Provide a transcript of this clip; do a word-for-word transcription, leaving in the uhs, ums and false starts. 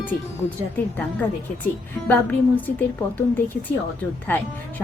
গুজরাতের দাঙ্গা দেখেছি, বাবরি মসজিদের পতন দেখেছি অযোধ্যায়।